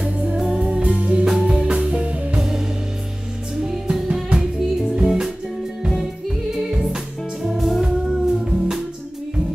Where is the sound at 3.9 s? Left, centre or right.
Right.